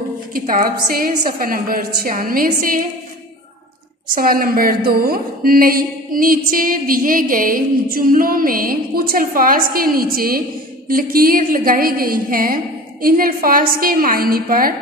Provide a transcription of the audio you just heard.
किताब से, सफ़ा नंबर 96 से। सवाल नंबर 2, नीचे दिए गए जुमलों में कुछ अल्फाज के नीचे लकीर लगाई गई है, इन अल्फाज के मायने पर।